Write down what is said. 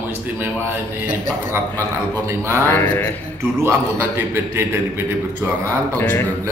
Istimewa ini Pak Ratman Alponiman, dulu anggota DPD dari PD Perjuangan tahun